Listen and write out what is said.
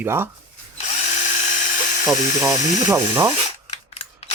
ပါ။ဟုတ်ပြီဒီကောင်မီးမထွက်ဘူးနော်။